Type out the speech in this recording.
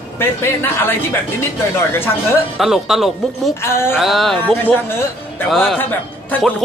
เป๊ะๆนะอะไรที่แบบนิดๆหน่อยๆก็ช่างเถอะ ตลกตลกมุกมุก เออ มุกมุก ก็ช่างเถอะแต่ว่าถ้าแบบถ้า โห